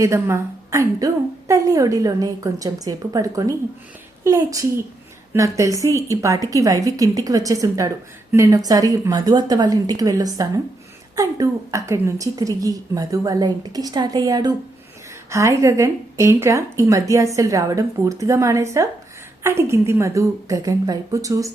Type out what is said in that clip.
లేదమ్మా అంటూ తల్లి ఒడిలోనే కొంచెం సేపు పడుకొని లేచి, నాకు తెలిసి ఈ పాటికి వైవిక్ ఇంటికి వచ్చేసుంటాడు, నేను ఒకసారి మధు అత్త వాళ్ళ ఇంటికి వెళ్ళొస్తాను అంటూ అక్కడి నుంచి తిరిగి మధు వాళ్ళ ఇంటికి స్టార్ట్ అయ్యాడు. హాయ్ గగన్, ఏంట్రా ఈ మధ్య అస్సలు రావడం పూర్తిగా మానేసా? అడిగింది మధు గగన్ వైపు చూస్తూ.